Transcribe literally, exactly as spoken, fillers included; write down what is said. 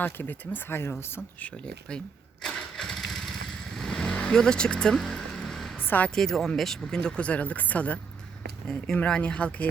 Akıbetimiz hayır olsun. Şöyle yapayım. Yola çıktım. Saat yedi on beş. Bugün dokuz Aralık Salı. Ümraniye Halk